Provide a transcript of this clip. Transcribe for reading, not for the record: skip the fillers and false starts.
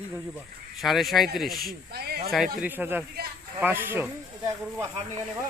37.5, 37,500। এটা গরু হাড় নিয়ে গেলে।